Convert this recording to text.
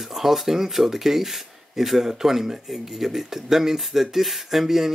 Hosting, so the case is 20 gigabit. That means that this NVMe